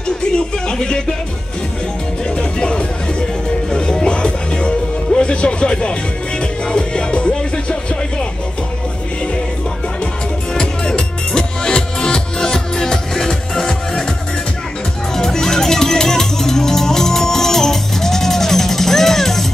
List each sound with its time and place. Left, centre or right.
0.7 s music: left
2.3 s music: left
10.5 s music: centre
15.1 s music: centre